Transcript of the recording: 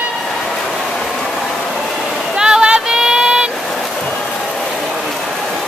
Go, Evan!